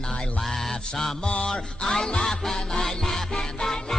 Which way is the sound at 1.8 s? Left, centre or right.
Centre.